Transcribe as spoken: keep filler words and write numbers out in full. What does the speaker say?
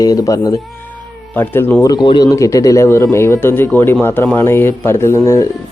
ചെയ്ത് പറഞ്ഞത്. പടത്തിൽ നൂറ് കോടിയൊന്നും കിട്ടിയിട്ടില്ല, വെറും എഴുപത്തഞ്ച് കോടി മാത്രമാണ് ഈ പടത്തിൽ നിന്ന്.